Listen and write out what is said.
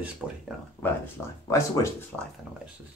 This body, you know, well, this life. Well, it's always this life anyway. It's just.